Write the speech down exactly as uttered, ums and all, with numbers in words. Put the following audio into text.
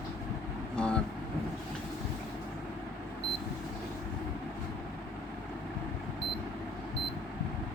আট।